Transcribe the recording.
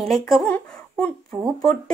நிலைக்கவும் உன் பூ பொட்டு.